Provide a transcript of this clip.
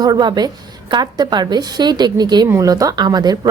সুন্দরভাবে কাটতে পারবে, সেই টেকনিকেই মূলত আমাদের।